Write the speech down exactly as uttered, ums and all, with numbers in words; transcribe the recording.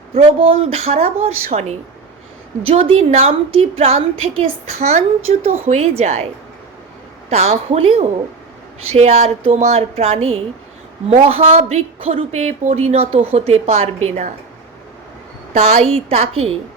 প্রবল ধারাবর্ষণে যদি নামটি প্রাণ থেকে স্থানচ্যুত হয়ে যায়, তাহলেও সে আর তোমার প্রাণে মহাবৃক্ষরূপে পরিণত হতে পারবে না। তাই তাকে।